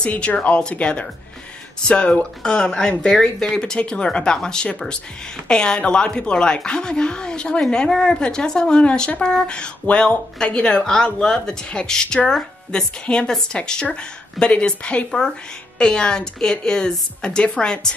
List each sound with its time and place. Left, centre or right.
0.0 s a woman's voice: centre